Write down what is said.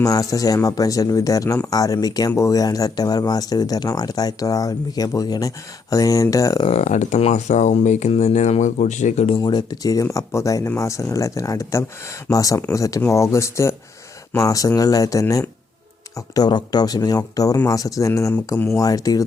മാസ ക്ഷേമ പെൻഷൻ വിതരണം ആരംഭിക്കാൻ പോവുകയാണ്. സെപ്റ്റംബർ മാസത്തെ വിതരണം അടുത്ത ആഴ്ച ആരംഭിക്കാൻ പോവുകയാണ്. അത് കഴിഞ്ഞിട്ട് അടുത്ത മാസം ആകുമ്പോഴേക്കും തന്നെ നമുക്ക് കുടിശ്ശിക ഗഡുവും കൂടി എത്തിച്ചേരും. അപ്പോൾ കഴിഞ്ഞ മാസങ്ങളിലെ തന്നെ അടുത്ത മാസം സെപ്റ്റംബർ ഓഗസ്റ്റ് മാസങ്ങളിലായി തന്നെ ഒക്ടോബർ മാസത്തിൽ തന്നെ നമുക്ക് 3200.